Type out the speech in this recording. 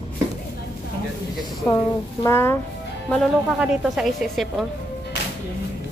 So, maluloka ka dito sa SSF, oh.